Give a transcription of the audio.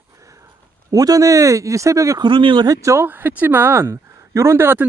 오전에 이제 새벽에 그루밍을 했죠. 했지만 요런 데 같은